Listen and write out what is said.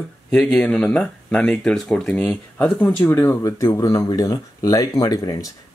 ಹೇಗೆ ಏನು ಅನ್ನೋದನ್ನ ನಾನು ಈಗ ತಿಳಿಸ್ಕೊಡ್ತೀನಿ. ಅದಕ್ಕೂ ಮುಂಚೆ ವಿಡಿಯೋ ಪ್ರತಿಯೊಬ್ಬರು ನಮ್ಮ ವಿಡಿಯೋನ ಲೈಕ್ ಮಾಡಿ ಫ್ರೆಂಡ್ಸ್.